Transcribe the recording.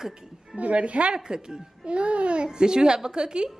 Cookie. You already had a cookie. No. Did you have a cookie?